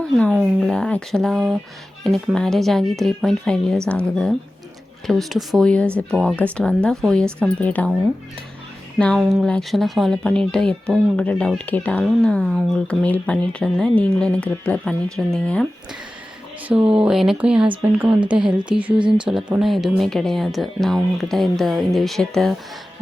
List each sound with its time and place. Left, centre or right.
0.0 s speech: centre
9.0 s speech: centre
16.9 s speech: centre